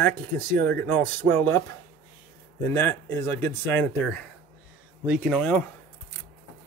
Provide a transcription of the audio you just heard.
You can see how they're getting all swelled up, and that is a good sign that they're leaking oil.